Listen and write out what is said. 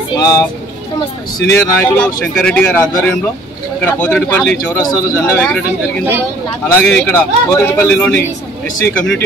మా సీనియర్ నాయకులు శంకర్రెడ్డి గారి ఆధ్వర్యంలో ఇక్కడ పోతిరెడ్డిపల్లి చౌరస్తాలో జెండా ఎగరడం జరిగింది. అలాగే ఇక్కడ పోతిరెడ్డిపల్లిలోని ఎస్సీ కమ్యూనిటీ